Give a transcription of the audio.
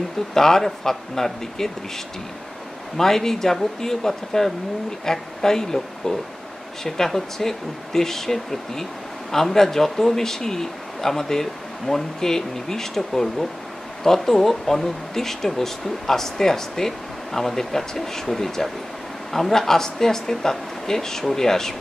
কিন্তু তার ফাতনার দিকে দৃষ্টি। মায়ের এই যাবতীয় কথাটার মূল একটাই লক্ষ্য, সেটা হচ্ছে উদ্দেশ্যের প্রতি আমরা যত বেশি আমাদের মনকে নিবিষ্ট করব, তত অনুদ্দিষ্ট বস্তু আস্তে আস্তে আমাদের কাছে সরে যাবে, আমরা আস্তে আস্তে তার থেকে সরে আসব।